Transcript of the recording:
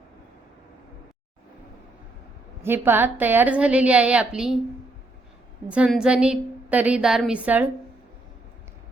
हे पहा, तयार झालेली आहे आपली झणझणीत तरीदार मिसळ.